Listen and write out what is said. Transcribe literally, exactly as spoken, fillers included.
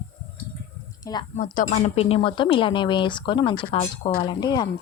ఇలా మొత్తం మన పిండి మొత్తం ఇలానే వేసుకొని మంచిగా కాల్చుకోవాలండి. అంతే.